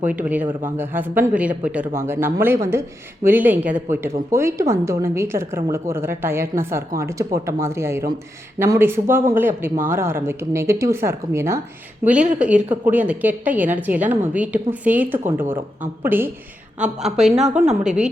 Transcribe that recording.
போயிட்டு வெளியில் வருவாங்க, ஹஸ்பண்ட் வெளியில் போயிட்டு வருவாங்க, நம்மளே வந்து வெளியில் எங்கேயாவது போயிட்டு வருவோம். போயிட்டு வந்தோடனே வீட்டில் இருக்கிறவங்களுக்கு ஒரு தடவை டயர்ட்னஸாக இருக்கும், அடித்து போட்ட மாதிரி ஆயிரும். நம்முடைய சுபாவங்களே அப்படி மாற ஆரம்பிக்கும், நெகட்டிவ்ஸாக இருக்கும். ஏன்னா வெளியில் இருக்கக்கூடிய அந்த கெட்ட எனர்ஜியெல்லாம் நம்ம வீட்டுக்கும் சேர்த்து கொண்டு வரும். அப்படி அப்போ என்னாகும், நம்முடைய